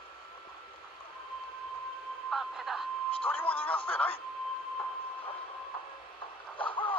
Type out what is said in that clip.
万平だ。一人も逃がすでない。